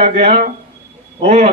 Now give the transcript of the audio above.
गया और।